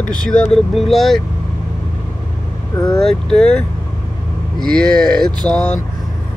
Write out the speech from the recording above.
You see that little blue light right there? Yeah, it's on.